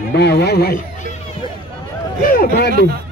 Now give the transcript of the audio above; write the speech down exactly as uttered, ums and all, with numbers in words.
Wai wai. Bado.